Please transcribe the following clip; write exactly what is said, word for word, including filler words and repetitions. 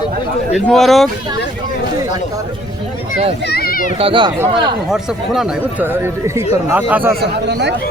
ঈদ মুবারক কাকা। আমার এখন হোয়াটসঅ্যাপ খোলা নাই, বুঝছো? এই কারণে। আচ্ছা আচ্ছা। খোলা নাই।